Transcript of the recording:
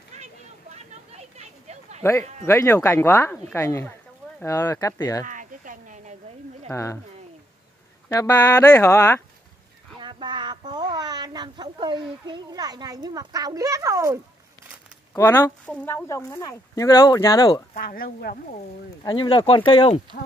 Gãy nhiều cành quá, cành cắt tỉa. Cái cành này gãy mấy lần này. Nhà bà đây hả? Nhà bà có 5-6 cây cái loại này nhưng mà cào đi hết rồi. Còn không? Cùng nhau trồng cái này. Nhưng cái đâu, nhà đâu? Cả lâu lắm rồi. À, nhưng bây giờ còn cây không?